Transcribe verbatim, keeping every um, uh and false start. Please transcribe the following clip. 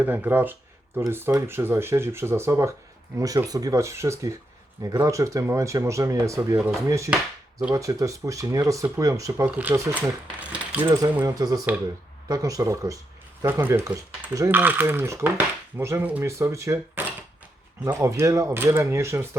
Jeden gracz, który stoi przy, siedzi przy zasobach, musi obsługiwać wszystkich graczy. W tym momencie możemy je sobie rozmieścić. Zobaczcie też, spójrzcie, nie rozsypują w przypadku klasycznych, ile zajmują te zasoby. Taką szerokość, taką wielkość. Jeżeli mamy w pojemniczku, możemy umiejscowić je na o wiele, o wiele mniejszym